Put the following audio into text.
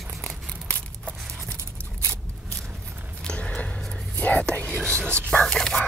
Yeah, they use this parking lot.